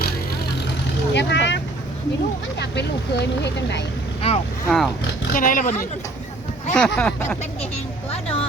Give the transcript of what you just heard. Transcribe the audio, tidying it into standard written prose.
อย่าพา นี่ลูกมันอยากเป็นลูกเขย หนูเฮ็ดจังได๋ อ้าว อ้าว จังได๋ล่ะบัดนี้ อยากเป็นแกงตัวเนาะ